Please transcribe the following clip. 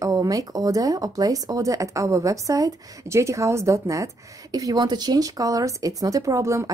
Or make order or place order at our website jthouse.net. If you want to change colors, it's not a problem.